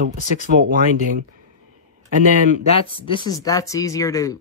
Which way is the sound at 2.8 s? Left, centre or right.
Centre.